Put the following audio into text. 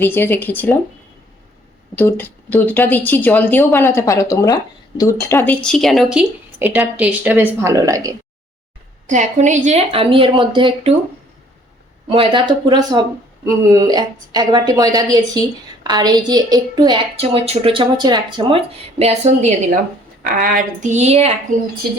ফ্রিজে রেখেছিলাম। দুধটা দিচ্ছি, জল দিয়েও বানাতে পারো তোমরা। দুধটা দিচ্ছি কেন কি এটার টেস্টটা বেশ ভালো লাগে। তো এখন এই যে আমি এর মধ্যে একটু ময়দা তো পুরো সব এক বাটি ময়দা দিয়েছি, আর এই যে একটু এক চামচ, ছোটো চামচের এক চামচ বেসন দিয়ে দিলাম। আর দিয়ে এখন হচ্ছে যে।